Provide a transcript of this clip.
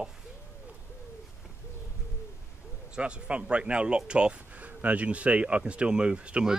So that's the front brake now locked off, and as you can see, I can still move.